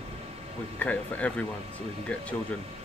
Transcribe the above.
We can cater for everyone, so we can get children.